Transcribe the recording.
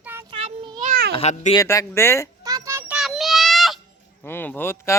হাত দিয়ে ডাক দে। বহুত।